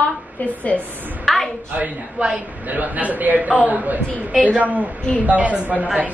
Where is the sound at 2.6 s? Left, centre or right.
Right.